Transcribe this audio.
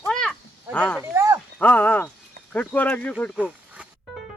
હા હા હા, ખટકો રાખજો, ખટકો.